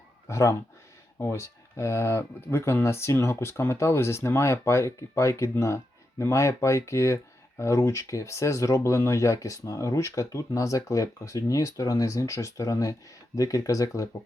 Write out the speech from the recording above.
Грам. Ось. Виконана з цільного куска металу, здесь немає пайки дна, немає пайки ручки, все зроблено якісно. Ручка тут на заклепках, з однієї сторони, з іншої сторони декілька заклепок.